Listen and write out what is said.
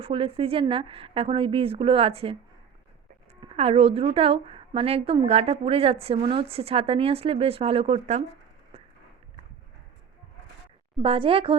ফুলের সিজন না, এখন ওই বীজগুলো আছে। আর রোদ্রুটাও মানে একদম গাটা পুড়ে যাচ্ছে, মনে হচ্ছে ছাতা নিয়ে আসলে বেশ ভালো করতাম। বাজে এখন।